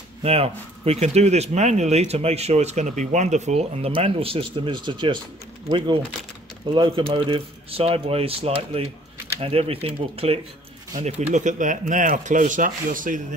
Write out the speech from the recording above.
Now, we can do this manually to make sure it's going to be wonderful, and the manual system is to just wiggle the locomotive sideways slightly and everything will click. And if we look at that now close up, you'll see that